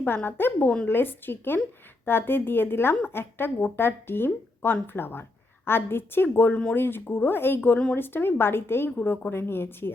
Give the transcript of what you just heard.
বানাতে boneless chicken, তাতে দিয়ে দিলাম একটা গোটা ডিম, কর্নফ্লাওয়ার, আর দিচ্ছি গোলমরিচ গুঁড়ো। এই গোলমরিচটা আমি বাড়িতেই গুঁড়ো করে নিয়েছি।